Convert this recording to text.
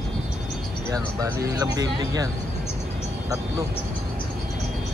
Yan, bali ilang building yan? Tatlo.